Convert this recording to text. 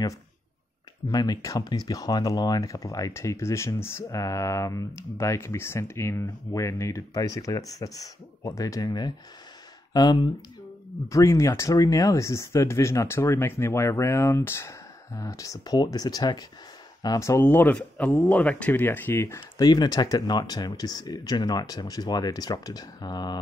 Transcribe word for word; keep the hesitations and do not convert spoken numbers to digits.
Of mainly companies behind the line, a couple of A T positions. Um, they can be sent in where needed. Basically, that's that's what they're doing there. Um, bringing the artillery now. This is third Division artillery making their way around uh, to support this attack. Um, so a lot of a lot of activity out here. They even attacked at night turn, which is during the night turn, which is why they're disrupted. Uh,